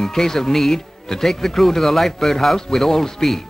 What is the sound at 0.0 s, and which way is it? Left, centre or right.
A man's voice, centre.